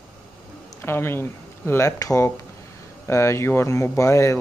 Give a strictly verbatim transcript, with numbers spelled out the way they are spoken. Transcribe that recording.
I mean laptop, uh, your mobile.